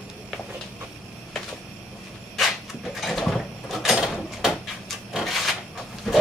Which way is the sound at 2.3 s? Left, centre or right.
Centre.